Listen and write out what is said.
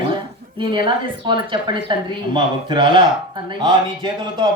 నేను ఎలా చేసుకోవాలో చెప్పండి తండ్రి. అమ్మా భక్తురాలా, అన్నయ్య. ఆ నీ చేతులతో.